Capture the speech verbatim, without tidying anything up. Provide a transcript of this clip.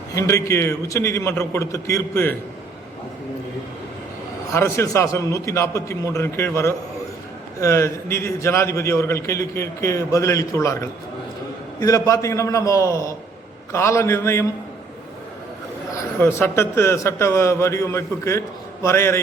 இன்றைக்கு உச்சநீதிமன்றம் கொடுத்த தீர்ப்பு அரசியல் சாசனம் நூற்றி நாற்பத்தி மூன்றின் கீழ் வர அஹ், நீதி ஜனாதிபதி அவர்கள் கேள்விக்கு பதிலளித்துள்ளார்கள். இதில் பார்த்தீங்கன்னா நம்ம கால நிர்ணயம், சட்டத்து சட்ட வ- வடிவமைப்புக்கு வரையறை.